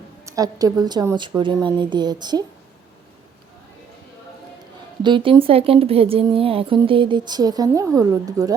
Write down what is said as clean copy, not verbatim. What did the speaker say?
1 table চামচ পরিমাণে দিয়েছি। 2-3 সেকেন্ড ভেজে নিয়ে এখন দিয়ে দিচ্ছি এখানে হলুদ গুঁড়া।